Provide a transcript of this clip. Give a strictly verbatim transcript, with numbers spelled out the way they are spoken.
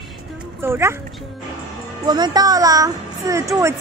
走着，我们到了自助。